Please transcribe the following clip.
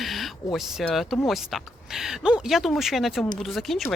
Ось, тому ось так. Ну, я думаю, що я на цьому буду закінчувати.